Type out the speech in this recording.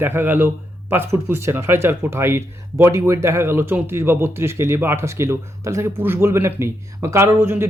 দেখা গেল 5 ফুট পুষছে না, 4.5 foot height, body weight দেখা গেল 34 বা 32 কিলো বা 28 কিলো, তাহলে তাকে পুরুষ বলবেন আপনি? বা কারোর ওজন যদি